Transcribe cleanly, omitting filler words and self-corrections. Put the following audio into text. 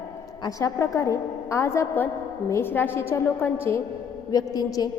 अशा प्रकारे आज आपण मेष राशीच्या लोकांचे, व्यक्तींचे.